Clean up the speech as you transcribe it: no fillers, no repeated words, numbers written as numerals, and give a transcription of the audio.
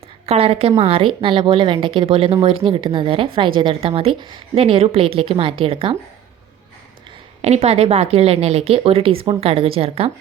കളറൊക്കെ മാറി നല്ലപോലെ വെണ്ടയ്ക്ക ഇതുപോലെ ഒന്ന് മൊരിഞ്ഞ് കിട്ടുന്നത് വരെ ഫ്രൈ ചെയ്തെടുത്താൽ മതി. ഇതിനെ ഒരു പ്ലേറ്റിലേക്ക് മാറ്റിയെടുക്കാം. ഇനിയിപ്പോൾ അതേ ബാക്കിയുള്ള എണ്ണയിലേക്ക് 1 ടീസ്പൂൺ കടുക് ചേർക്കാം.